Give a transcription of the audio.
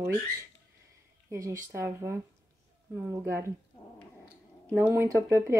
Noite. E a gente tava num lugar não muito apropriado.